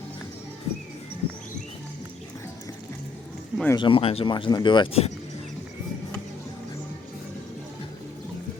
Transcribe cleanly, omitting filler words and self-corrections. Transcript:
Ми вже майже на бюветі.